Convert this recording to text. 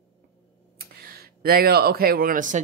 They go, okay, we're going to send